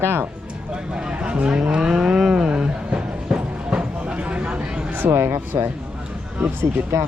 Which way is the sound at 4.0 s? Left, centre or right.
Right.